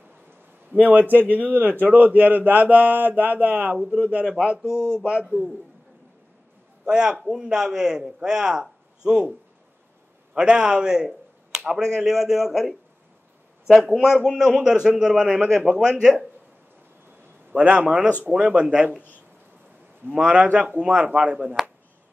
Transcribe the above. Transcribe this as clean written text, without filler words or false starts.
મેં વચ્ચે કીધું હતું ને, ચડો ત્યારે દાદા દાદા, ઉતરો ત્યારે ભાતું ભાતું. કયા કુંડ આવે ને કયા શું હડા આવે, આપણે કઈ લેવા દેવા ખરી? સાહેબ, કુમાર કુંડને હું દર્શન કરવાના, એમાં કઈ ભગવાન છે? ભલા માણસ કોણે બંધાવ્યું? મહારાજા કુમાર પાળે બનાવ્યું.